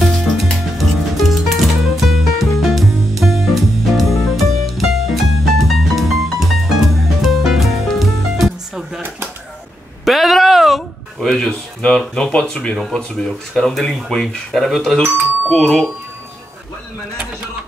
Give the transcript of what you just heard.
Saudade. Pedro! Oi, Edilson. Não, não pode subir, não pode subir. Esse cara é um delinquente. O cara veio trazer o coroa.